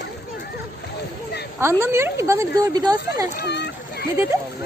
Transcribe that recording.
Anlamıyorum ki, bana bir doğru bir dönsene. Ne dedin?